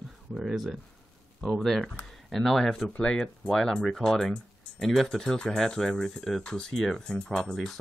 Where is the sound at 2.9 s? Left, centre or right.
Centre.